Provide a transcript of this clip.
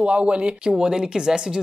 Algo ali que o Oda ele quisesse dizer.